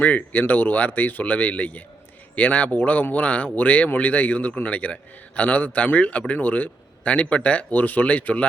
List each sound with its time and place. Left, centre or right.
0.0 s a man's voice: left